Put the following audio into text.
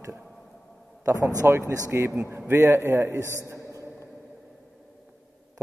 Davon Zeugnis geben, wer er ist.